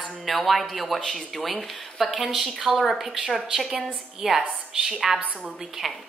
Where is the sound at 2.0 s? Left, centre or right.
Centre.